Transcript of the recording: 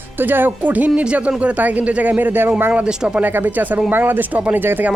তো যাই হোক, কঠিন নির্যাতন করে তাকে কিন্তু এই জায়গায় মেরে দেয় এবং বাংলাদেশ টপন একা বেঁচে আছে এবং বাংলাদেশ টপন এই জায়গা থেকে।